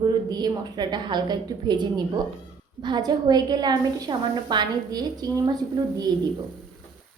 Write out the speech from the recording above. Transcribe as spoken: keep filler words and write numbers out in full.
দিয়ে মশলাটা হালকা একটু ভেজে নিব। ভাজা হয়ে গেলে আমি একটু সামান্য পানি দিয়ে চিংড়ি মাছগুলো দিয়ে দিব।